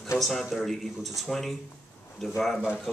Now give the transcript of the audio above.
Cosine 30 equal to 20, divide by